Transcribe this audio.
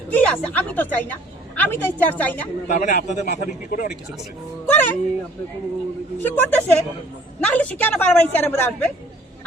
কি আছে? আমি তো চাই না, আমি তো এই চেয়ার চাই না। তার মানে আপনাদের মাথা বিক্রি করে অনেক কিছু করে। করে সে করতেছে, না হলে সে কেন বারবার এই চেয়ারের মধ্যে আসবে?